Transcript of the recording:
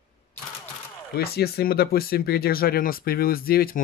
То есть, если мы, допустим, передержали, у нас появилось 9, мы